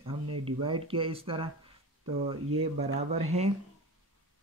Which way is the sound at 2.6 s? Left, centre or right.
Centre.